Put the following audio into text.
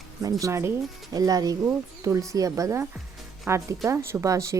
Mention ಮಾಡಿ. ಎಲ್ಲರಿಗೂ ತುಳಸಿ ಹಬ್ಬದ ಆರ್ಥಿಕ ಶುಭಾಶಯ.